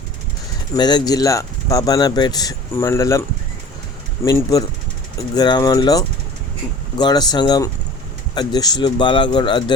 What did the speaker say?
మెదక్ జిల్లా పాపన్నపేట్ మండలం మిన్పూర్ గ్రామంలో గౌడ సంఘం అధ్యక్షులు బాలాగౌడ్.